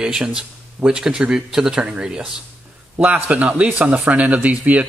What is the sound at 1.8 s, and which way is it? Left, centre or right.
A man's voice, right.